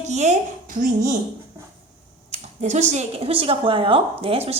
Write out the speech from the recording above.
세기의 부인이, 네, 소씨가 보여요. 네, 소씨.